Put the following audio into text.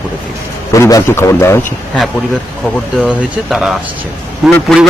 করে দিয়েছি। পরিবারকে খবর দেওয়া হয়েছে? হ্যাঁ, পরিবার খবর দেওয়া হয়েছে, তারা আসছে। ওনার পরিবার।